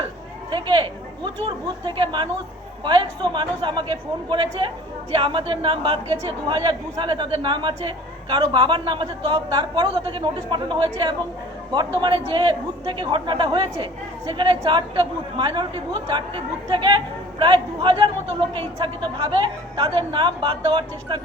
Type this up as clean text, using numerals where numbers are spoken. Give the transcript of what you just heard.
থেকে প্রচুর বুথ থেকে মানুষ, কয়েকশো মানুষ আমাকে ফোন করেছে যে আমাদের নাম বাদ গেছে। 2002 সালে তাদের নাম আছে, কারো বাবার নাম আছে, তো তারপরেও তাদেরকে নোটিশ পাঠানো হয়েছে। এবং বর্তমানে যে বুথ থেকে ঘটনাটা হয়েছে সেখানে চারটে booth, minority booth, চারটে বুথ থেকে প্রায় 2000 মতো লোককে ইচ্ছাকৃতভাবে তাদের নাম বাদ দেওয়ার চেষ্টা।